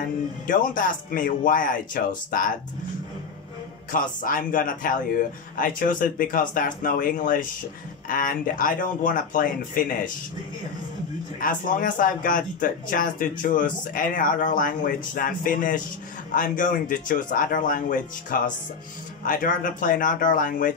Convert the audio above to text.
And don't ask me why I chose that, 'cause I'm gonna tell you, I chose it because there's no English and I don't wanna play in Finnish. As long as I've got the chance to choose any other language than Finnish, I'm going to choose other language, 'cause I'd rather play another language.